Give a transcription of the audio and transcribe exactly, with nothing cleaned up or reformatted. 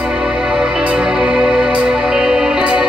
(no speech)